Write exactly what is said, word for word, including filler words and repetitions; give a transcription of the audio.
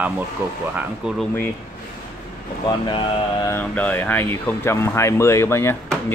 Một cục của hãng Kurumi, một con đời hai nghìn không trăm hai mươi các bác nhé.